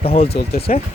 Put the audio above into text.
টহল চলতেছে।